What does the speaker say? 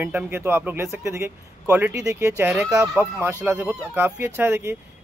के, तो आप लोग ले सकते हैं। देखिए क्वालिटी देखिए, चेहरे का बफ माशाल्लाह से बहुत काफ़ी अच्छा है। देखिए।